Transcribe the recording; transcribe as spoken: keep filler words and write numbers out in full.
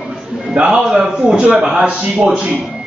然后呢，负就会把它吸过去。